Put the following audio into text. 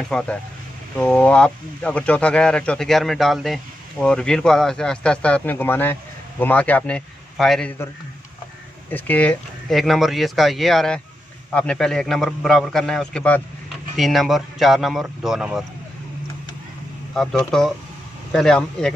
होता है। तो आप अगर चौथा गियर है चौथे गियर में डाल दें और व्हील को आहिस्ता आहिस्ता आपने घुमाना है, घुमा के आपने फायर इधर इसके एक नंबर ये इसका ये आ रहा है, आपने पहले एक नंबर बराबर करना है, उसके बाद 3 number, 4 number, 2 number. अब दोस्तों पहले हम एक।